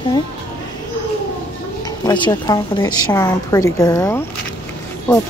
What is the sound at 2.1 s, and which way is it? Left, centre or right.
A woman's voice, centre.